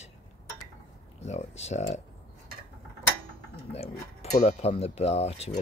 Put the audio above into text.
Like so. And then we pull up on the bar to